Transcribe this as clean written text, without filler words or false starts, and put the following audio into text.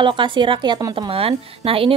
Lokasi rak ya teman-teman. Nah, ini